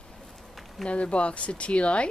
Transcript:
Another box of Tealight.